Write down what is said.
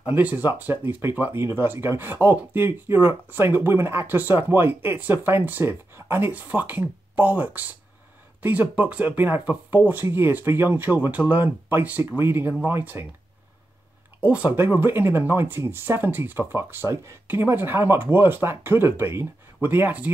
And this has upset these people at the university going, oh, you're saying that women act a certain way. It's offensive. And it's fucking bollocks. These are books that have been out for 40 years for young children to learn basic reading and writing. Also, they were written in the 1970s, for fuck's sake. Can you imagine how much worse that could have been with the attitude